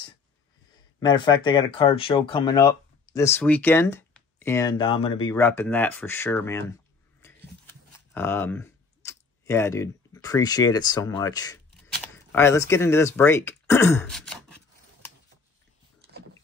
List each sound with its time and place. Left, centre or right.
0.9 s speech: centre
8.1 s speech: centre
16.0 s rowboat: right